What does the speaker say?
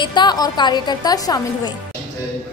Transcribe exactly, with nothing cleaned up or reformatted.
नेता और कार्यकर्ता शामिल हुए।